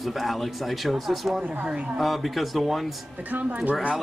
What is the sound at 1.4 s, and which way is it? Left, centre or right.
Speech, right.